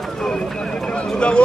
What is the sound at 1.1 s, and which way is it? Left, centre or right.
Speech, left.